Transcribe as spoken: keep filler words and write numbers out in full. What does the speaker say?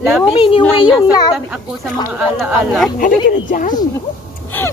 Labis na nasaktan ako sa mga alaala. Halika na dyan.